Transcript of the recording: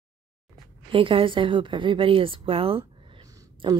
Hey guys, I hope everybody is well. I'm